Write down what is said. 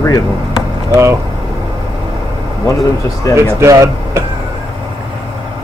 Three of them. Oh. One of them's just standing up. It's done.